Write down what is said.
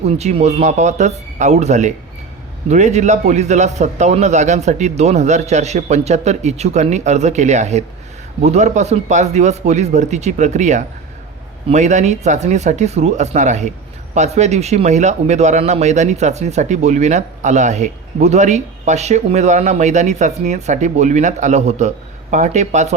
उंची मोजमापातच आऊट झाले. धुळे जिल्हा पोलीस दलात 57 जागांसाठी 2475 इच्छुकांनी अर्ज केले आहेत. बुधवारपासून 5 दिवस पोलीस भरतीची प्रक्रिया मैदानी चाचणीसाठी सुरू असणार आहे. पाचव्या दिवशी महिला उमेदवारांना मैदानी चाचणीसाठी बोलविण्यात आलं आहे. बुधवारी 500 उमेदवारांना मैदानी चाचणीसाठी बोलविण्यात आलं होतं. पहाटे 5.